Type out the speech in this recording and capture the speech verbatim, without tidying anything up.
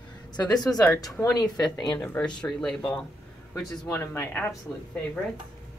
So this was our twenty-fifth anniversary label, which is one of my absolute favorites.